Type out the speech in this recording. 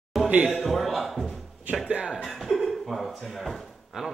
Heath, What? Check that out. Wow, what's in there? I don't